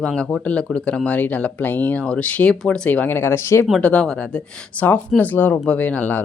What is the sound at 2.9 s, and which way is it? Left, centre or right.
Speech, left.